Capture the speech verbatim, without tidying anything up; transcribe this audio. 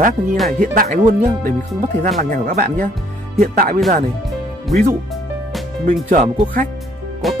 Grab như này hiện tại luôn nhá, để mình không mất thời gian lằng nhằng của các bạn nhá. Hiện tại bây giờ này, ví dụ mình chở một quốc khách có.